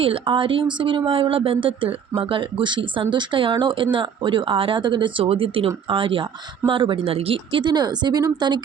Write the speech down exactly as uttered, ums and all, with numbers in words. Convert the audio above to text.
ആര്യയും സിബിനുമായുള്ള ബന്ധത്തിൽ മകൾ ഖുഷി സന്തുഷ്ടയാണോ എന്ന ഒരു ആരാധകന്റെ ചോദ്യത്തിനും ആര്യ മറുപടി നൽകി. ഇതിന് സിബിനും തനിക്കും.